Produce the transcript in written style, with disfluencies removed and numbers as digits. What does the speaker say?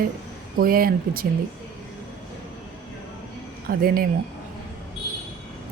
పోయాయి అనిపించింది. అదేనేమో.